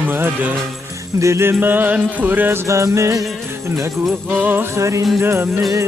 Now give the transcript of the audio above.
اومدن، دل من پر از غمه، نگو آخرین دمه.